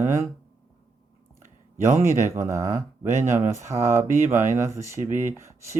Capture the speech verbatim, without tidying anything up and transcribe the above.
영이 되거나, 왜냐하면 사비 마이너스 십이.